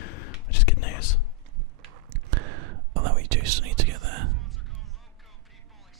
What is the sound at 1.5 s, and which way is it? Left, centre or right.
Whispering, right.